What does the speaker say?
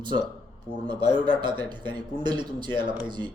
तुमचं पूर्ण बायोडाटा त्या ठिकाणी, कुंडली तुमची यायला पाहिजे.